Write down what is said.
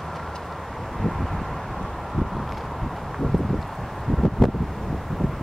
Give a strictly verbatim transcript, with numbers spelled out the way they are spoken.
(no speech)